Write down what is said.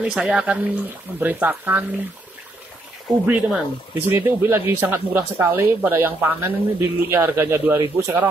Ini saya akan memberitakan ubi, teman. Di sini itu ubi lagi sangat murah sekali pada yang panen ini dulunya harganya 2.000, sekarang.